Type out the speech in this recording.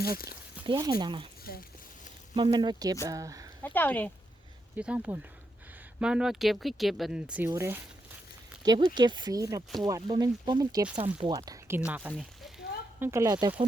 เตี้ยเห็นหยังน่ะ มันแม่นว่าเก็บ พระเจ้าดิ อยู่ทางพุ่น มันว่าเก็บคือเก็บอันสิวเด้ เก็บคือเก็บฝีแบบปวดบ่แม่นเก็บซ้ำปวด กินหมากอันนี้ มันก็แล้วแต่คน